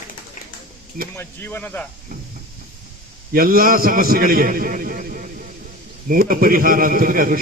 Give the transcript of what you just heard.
ನಿಮ್ಮ ಜೀವನದ ಎಲ್ಲಾ ಸಮಸ್ಯೆಗಳಿಗೆ ಮೂಲ ಪರಿಹಾರ ಅಂತಂದ್ರೆ ಅದು.